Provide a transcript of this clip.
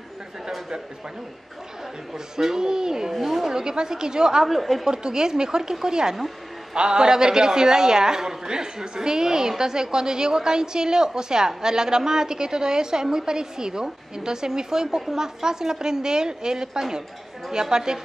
Perfectamente español. Sí, no, lo que pasa es que yo hablo el portugués mejor que el coreano, por haber crecido allá. Portugués, sí. Sí, entonces cuando llego acá en Chile, o sea, la gramática y todo eso es muy parecido. Entonces me fue un poco más fácil aprender el español. Y aparte